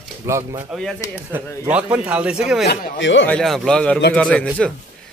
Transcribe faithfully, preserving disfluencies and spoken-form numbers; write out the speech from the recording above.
भ्लगमा। अब यहाँ चाहिँ यस्तो छ। भ्लग पनि थाल्दैछु कि मैले। ए हो? अहिले अँ, भ्लगहरू पनि गर्दै हिँड्दैछु।